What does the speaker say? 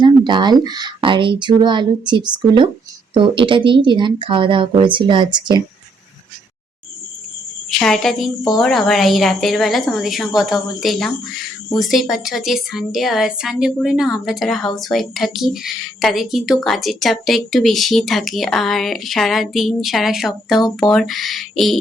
ডাল আর এই ঝুড়ো আলুর চিপসগুলো, তো এটা দিয়েই রিধান খাওয়া দাওয়া করেছিল আজকে। সারাটা দিন পর আবার এই রাতের বেলা তোমাদের সঙ্গে কথা বলতে এলাম। বুঝতেই পারছো যে সানডে, আর সানডে করে না আমরা যারা হাউস ওয়াইফ থাকি তাদের কিন্তু কাজের চাপটা একটু বেশিই থাকে। আর সারা দিন সারা সপ্তাহ পর এই।